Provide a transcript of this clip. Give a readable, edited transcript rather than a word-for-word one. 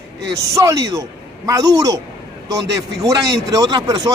Sólido, maduro, donde figuran entre otras personas.